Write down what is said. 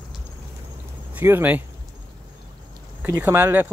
Excuse me. Can you come out of there, please?